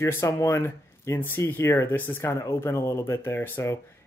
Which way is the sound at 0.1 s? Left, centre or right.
Left.